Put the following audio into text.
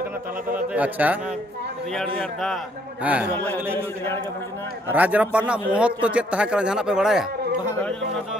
ᱛᱟᱞᱟ ᱛᱟᱞᱟᱛᱮ᱾ ᱟᱪᱪᱷᱟ᱾ ᱨᱮᱭᱟᱲ ᱨᱮᱭᱟᱲ ᱫᱟᱜ᱾ ᱦᱮᱸ᱾ ᱨᱮᱭᱟᱲ ᱜᱮ ᱵᱩᱡᱽ ᱮᱱᱟ᱾ ᱨᱟᱡᱽ ᱨᱟᱯᱯᱟ ᱨᱮᱱᱟᱜ ᱢᱚᱦᱚᱛᱛᱚ ᱪᱮᱫ ᱛᱟᱦᱮᱸ ᱠᱟᱱᱟ, ᱡᱟᱦᱟᱱᱟᱜ ᱯᱮ ᱵᱟᱲᱟᱭᱟ? ᱚᱱᱟ ᱫᱚ।